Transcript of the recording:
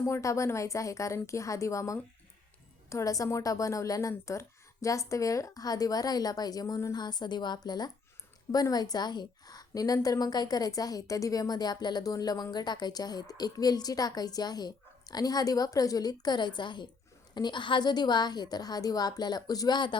मोठा बनवायचा आहे, कारण की हा दिवा मग थोडासा मोठा बनवल्यानंतर जास्त वेळ हा दिवा राहिला पाहिजे, म्हणून हा असा दिवा आपल्याला बनवायचा आहे. आणि नंतर मग काय करायचं आहे, त्या दिव्यामध्ये आपल्याला 2 लवंग टाकायचे आहेत, एक वेलची टाकायची आहे आणि हा दिवा प्रज्वलित करायचा आहे. आणि हा जो दिवा आहे तर हा दिवा आपल्याला उजव्या हाता